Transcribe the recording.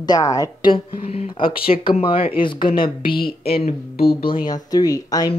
That Akshay Kumar is gonna be in Bhool Bhulaiyaa 3. I